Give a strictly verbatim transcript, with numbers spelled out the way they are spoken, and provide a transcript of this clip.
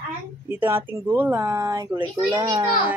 Dito ang ating gulay, gulay-gulay.